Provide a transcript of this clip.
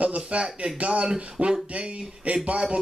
Of the fact that God ordained a Bible.